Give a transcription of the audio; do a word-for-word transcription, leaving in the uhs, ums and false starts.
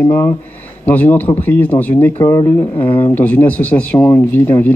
Dans une entreprise, dans une école, euh, dans une association, une ville, un village.